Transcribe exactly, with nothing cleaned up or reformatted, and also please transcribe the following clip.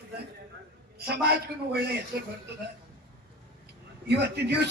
ಸಮಾಜಕ್ಕೂ ಒಳ್ಳೆ ಹೆಸರು ಬರ್ತದ. ಇವತ್ತಿನ ದಿವಸ.